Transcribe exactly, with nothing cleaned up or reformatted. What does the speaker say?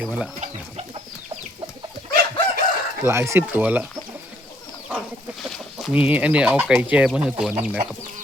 มาละนะครับ หลายสิบตัวละ มีอันเนี้ยเอาไก่แจ้มาให้ตัวหนึ่งนะครับ